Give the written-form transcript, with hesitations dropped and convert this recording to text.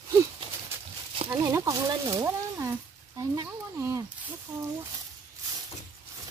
Cái này nó còn lên nữa đó mà. Tại nắng quá nè, nó khô quá.